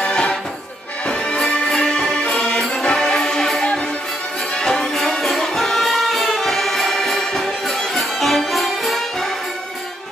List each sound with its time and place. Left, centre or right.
0.0 s music: centre
1.4 s music: centre